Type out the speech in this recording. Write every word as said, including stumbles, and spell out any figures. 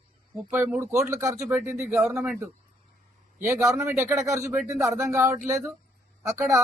ముప్పై మూడు కోట్లు ఖర్చు పెట్టింది గవర్నమెంట్. ఏ గవర్నమెంట్ ఎక్కడ ఖర్చు పెట్టిందో అర్థం కావట్లేదు అక్కడ.